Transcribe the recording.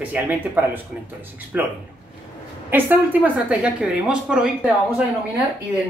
Especialmente para los conectores, explórenlo. Esta última estrategia que veremos por hoy la vamos a denominar.